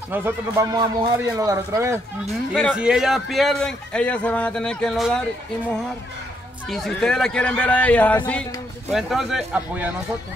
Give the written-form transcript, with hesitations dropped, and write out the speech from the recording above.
Nosotros nos vamos a mojar y enlodar otra vez. Y si ellas pierden, ellas se van a tener que enlodar y mojar. Y si ustedes la quieren ver a ellas así, pues entonces apoya a nosotros.